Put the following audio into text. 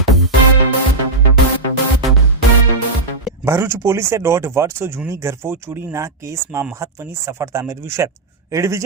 ભરૂચ પોલીસે 1.5 વર્ષ જૂની ઘરફોડ ચોરીના કેસમાં મહત્વની સફળતા મેળવી છે. એ.